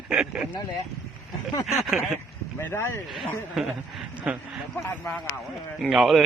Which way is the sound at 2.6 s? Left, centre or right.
Left.